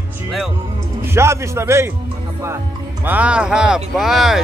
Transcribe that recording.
Léo. Chaves também? Macapá. Mas rapaz.